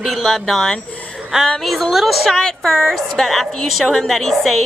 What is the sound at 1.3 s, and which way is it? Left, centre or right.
Speech, centre.